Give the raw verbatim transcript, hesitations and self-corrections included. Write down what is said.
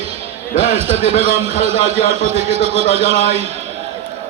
দেশনেত্রী বেগম খালেদা জিয়ার প্রতি কৃতজ্ঞতা জানাই।